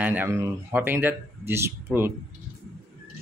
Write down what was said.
And I'm hoping that this fruit.